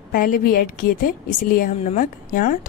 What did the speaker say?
पहले भी ऐड किए थे, इसलिए हम नमक यहाँ।